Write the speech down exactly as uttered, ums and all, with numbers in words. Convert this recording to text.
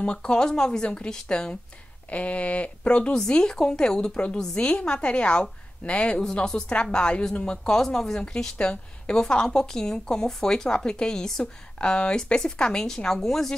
Uma cosmovisão cristã, é, produzir conteúdo, produzir material, né, os nossos trabalhos numa cosmovisão cristã. Eu vou falar um pouquinho como foi que eu apliquei isso, uh, especificamente em algumas.